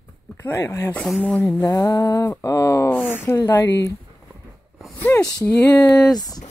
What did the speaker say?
Clyde will have some morning love. Oh, Clydie. There she is.